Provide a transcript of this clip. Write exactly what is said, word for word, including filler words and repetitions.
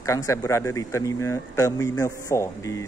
Sekarang saya berada di Terminal, Terminal empat di.